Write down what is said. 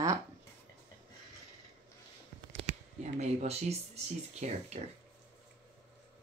Yeah, Mabel, she's a character.